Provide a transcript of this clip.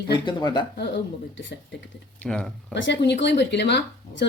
പൊരിക്കൊന്നും വേണ്ട. ഉമ്മ പറ്റും, സെറ്റൊക്കെ തരും. പക്ഷെ കുഞ്ഞിക്കോയും പൊരിക്കില്ലേ മാ?